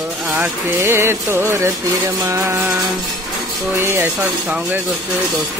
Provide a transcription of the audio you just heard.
आके तोर तीर मा। तो ये ऐसा सॉन्ग है दोस्तों।